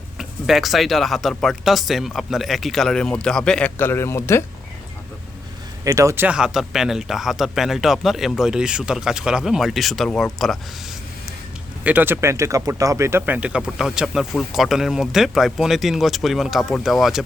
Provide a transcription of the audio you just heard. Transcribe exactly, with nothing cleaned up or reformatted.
Back side আর হাতার পার্টটা same আপনার একই কালারের মধ্যে হবে, এক কালারের মধ্যে। এটা হচ্ছে হাতার প্যানেলটা, হাতার প্যানেলটা আপনার এমব্রয়ডারি সুতার কাজ করা হবে, মাল্টি সুতার ওয়ার্ক করা। এটা হচ্ছে প্যান্টের কাপড়টা হবে। এটা প্যান্টের কাপড়টা হচ্ছে আপনার ফুল কটনের মধ্যে, প্রায় পৌনে তিন গজ পরিমাণ কাপড় দেওয়া আছে।